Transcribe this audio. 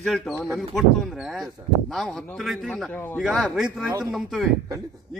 Result ನಮ್ಗೆ ಕೊಡ್ತು ಅಂದ್ರೆ ನಾವು 10 ರೈತರಿಗೆ, ಈಗ ರೈತರು ನಂಬ್ತೀವಿ. ಖಂಡಿತ. ಈಗ.